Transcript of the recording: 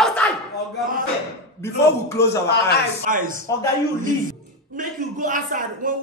Outside. Before we close our eyes. Oga, you leave. Make you go outside. When